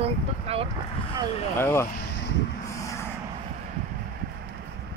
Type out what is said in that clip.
Aywa.